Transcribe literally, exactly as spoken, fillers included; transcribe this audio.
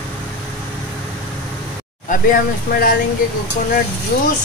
अभी हम इसमें डालेंगे कोकोनट जूस।